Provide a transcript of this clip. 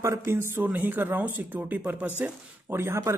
पर pin show नहीं कर रहा हूँ सिक्योरिटी पर्पज से। और यहाँ पर।